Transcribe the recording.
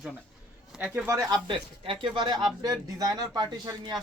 জন্য একেবারে আপডেট, একেবারে update designer party sari নিয়ে।